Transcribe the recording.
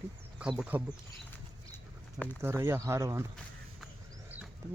ખબ ખબ. અહીં તો રહ્યા હારવાનો.